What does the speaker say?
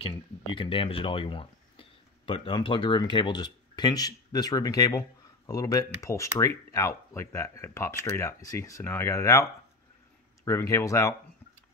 You can damage it all you want. But to unplug the ribbon cable, just pinch this ribbon cable a little bit and pull straight out like that. And it pops straight out, you see? So now I got it out. Ribbon cable's out.